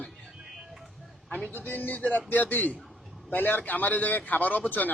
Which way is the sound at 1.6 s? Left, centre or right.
Left.